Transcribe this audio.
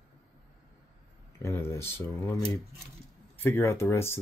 Into this. So let me figure out the rest of